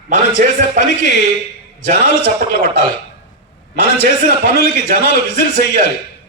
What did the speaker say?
మనం చేసే పనికి జనాలు చప్పట్లు కొట్టాలి, మనం చేసిన పనులకి జనాలు విజిల్స్ వెయ్యాలి.